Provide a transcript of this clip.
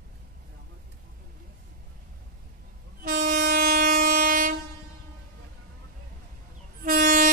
(no speech)